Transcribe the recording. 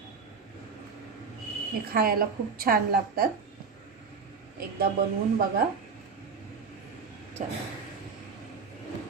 हे खायला खूप छान लागतात, एकदा बनवून बघा. चला.